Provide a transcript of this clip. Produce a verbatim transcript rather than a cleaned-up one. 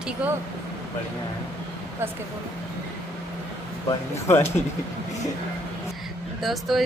ठीक हो? बढ़िया है। बस के बोलो। बढ़िया वाली। दोस्तों।